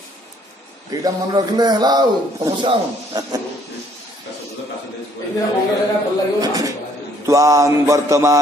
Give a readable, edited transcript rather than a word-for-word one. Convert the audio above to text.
ଏଇଟା ମନେ ରଖିଲେ ହେଲା ଆଉ ସମସ୍ୟା ଆଉ। ତ୍ୱାଂ ବର୍ତ୍ତମାନ।